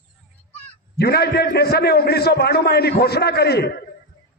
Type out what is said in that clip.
United નેશને 1992માં એની ઘોષણા કરી.